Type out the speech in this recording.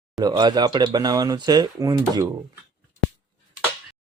આજ આપણે બનાવવાનું છે ઊંધિયું.